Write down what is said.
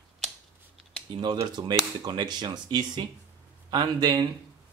in order to make the connections easy, and then